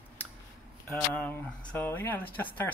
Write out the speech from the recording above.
So yeah, let's just start.